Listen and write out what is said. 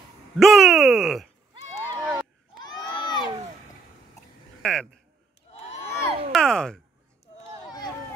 Dul.